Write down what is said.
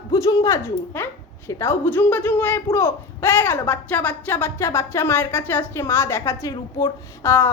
ভুজুং ভাজুং, হ্যাঁ সেটাও ভুজুং ভাজুং হয়ে পুরো হয়ে গেল। বাচ্চা বাচ্চা বাচ্চা বাচ্চা মায়ের কাছে আসছে, মা দেখাচ্ছে রূপোর।